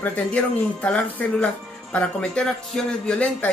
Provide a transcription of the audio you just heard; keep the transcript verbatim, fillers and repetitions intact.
Pretendieron instalar células para cometer acciones violentas.